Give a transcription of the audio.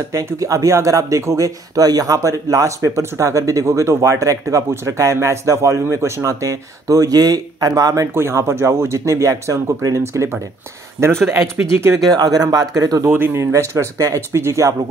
सकते हैं, क्योंकि अभी अगर आप देखोगे तो यहाँ पर लास्ट पेपर्स उठाकर भी देखोगे तो वाटर एक्ट का पूछ रखा है, match the following में क्वेश्चन आते हैं, तो ये एनवायरनमेंट को यहाँ पर जो है वो जितने भी एक्ट्स हैं उनको प्रीलिम्स के लिए पढ़े। Then उसके बाद HPG के अगर हम बात करें तो 2 दिन इन्वेस्ट कर सकते हैं। HPG के आप लोगों।